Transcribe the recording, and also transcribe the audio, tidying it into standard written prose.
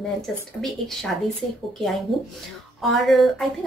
मैं जस्ट अभी एक शादी से होके आई हूँ और I think.